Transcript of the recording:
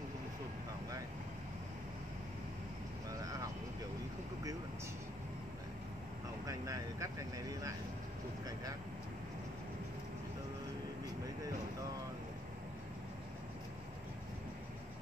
Sụp hỏng ngay. Mà đã hỏng kiểu đi không cấp cứu được. Đấy. Hỏng cành này cắt cành này đi lại, sụp cành khác. Tôi bị mấy cây ổi to.